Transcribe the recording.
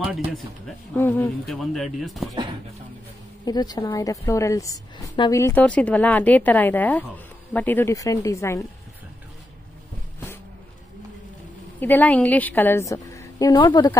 Designs ಇರ್ತದೆ. ನಿಮಗೆ ಒಂದೆರಡು ಡಿಸೈನ್ಸ್ ತೋರಿಸ್ತೀನಿ. ಇದು ಚೆನ್ನಾಗಿದೆ. ಫ್ಲೋರಲ್ಸ್ ನಾವು ಇಲ್ಲಿ ತೋರಿಸಿದ್ವಲ್ಲ ಅದೇ ತರ ಇದೆ, ಬಟ್ ಇದು ಡಿಫ್ರೆಂಟ್ ಡಿಸೈನ್. ಇದೆಲ್ಲ ಇಂಗ್ಲಿಷ್ ಕಲರ್ಸ್ ನೀವು ನೋಡ್ಬೋದು.